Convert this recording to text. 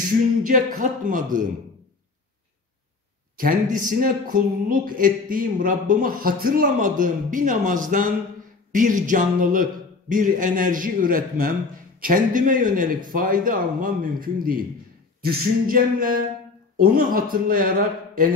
Düşünce katmadığım, kendisine kulluk ettiğim Rabbimi hatırlamadığım bir namazdan bir canlılık, bir enerji üretmem, kendime yönelik fayda almam mümkün değil. Düşüncemle onu hatırlayarak.